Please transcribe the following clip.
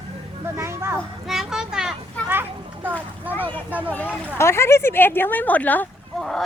โดดน้ำอีกเปล่าน้ำเข้าตาไปโดดเราโดดด้วยกันดีกว่า อ๋อท่าที่11ยังไม่หมดเหรอ โอ้